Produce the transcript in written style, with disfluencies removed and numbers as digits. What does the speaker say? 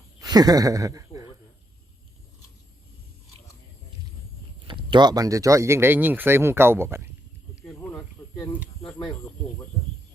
เจาะมันจะเจาะอีกยังไดยิ่งใส่หูเก่าบ่บัดนี้ เปลี่ยนหูน็อตเปลี่ยนน็อตใหม่ของกระปูบัด